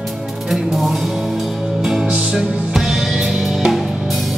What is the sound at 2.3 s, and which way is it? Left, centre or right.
Music, centre.